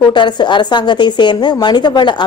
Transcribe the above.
கூட்டரசு அரசாங்கத்தை சேர்ந்த மனிதவள.